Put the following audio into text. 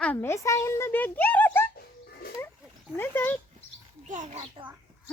અમે સાહિલ ને બે ઘેર હતા ને સાહિલ? ઘેર હતો.